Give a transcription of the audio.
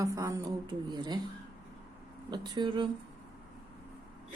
Zürafanın olduğu yere batıyorum.